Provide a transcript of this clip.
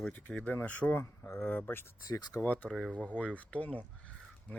Тільки єдине, що, бачите, ці екскаватори вагою в тонну, вони